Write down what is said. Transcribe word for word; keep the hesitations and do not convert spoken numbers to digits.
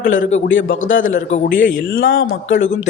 இருக்கக்கூடிய பக்தாதில் இருக்கக்கூடிய எல்லா மக்களுக்கும்.